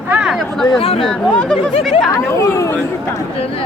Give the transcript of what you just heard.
Oğlumuz bir tane, oğlumuz bir tane.